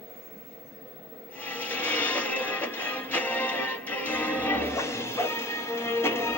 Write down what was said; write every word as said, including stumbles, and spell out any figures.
(no speech)